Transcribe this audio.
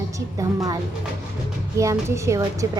धमाल. ही आमची शेवटची.